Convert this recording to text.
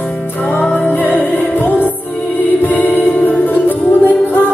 Da e posibil, întunecat.